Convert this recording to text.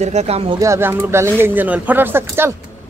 इधर का काम हो गया, अभी हम लोग डालेंगे इंजन ऑयल। फटाफट से चल।